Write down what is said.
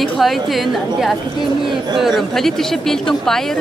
Heute in der Akademie für politische Bildung Bayern.